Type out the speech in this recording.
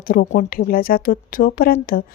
रोखून ठेवला जातो जोपर्यंत.